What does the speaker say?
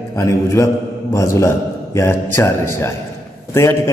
आणि उजव्या बाजूला या चार रेषा आहेत. तर या ठिकाणी.